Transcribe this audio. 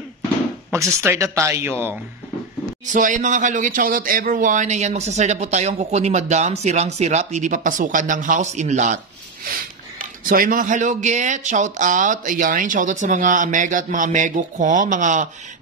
Magsa-start na tayo. So, ayun mga kalugit, shout out everyone. Ayan, magsa-start na po tayo ang kuko ni Madam, sirang-sira, pwede papasukan ng house in lot. So, ayun mga kalugit, shout out. Ayan, shout out sa mga amega at mga amego ko, mga